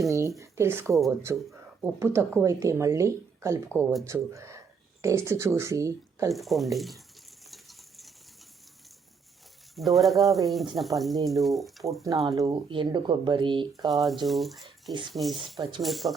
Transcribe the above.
తెలుసుకోవచ్చు. ఉప్పు తక్కువైతే మళ్ళీ కలుపుకోవచ్చు. టేస్ట్ చూసి కలుపుకోండి. దోరగా వేయించిన పల్లీలు, పుట్నాలు, ఎండు కొబ్బరి, కాజు, కిస్మిస్, పచ్చిమిరపకాయలు.